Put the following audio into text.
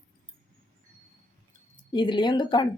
இதுலேயும் இந்த கழுத்து.